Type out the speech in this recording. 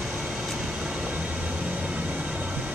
(no speech)